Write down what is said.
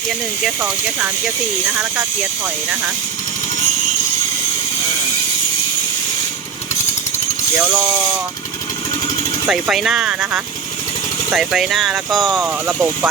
กียร์1เกียร์2เกียร์3เกียร์4นะคะ แล้วก็เกียร์ถอยนะคะ เดี๋ยวรอ ใส่ไฟหน้านะคะ ใส่ไฟหน้าแล้วก็ระบบไฟ